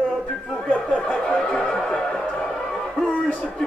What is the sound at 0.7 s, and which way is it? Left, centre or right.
Speech, left.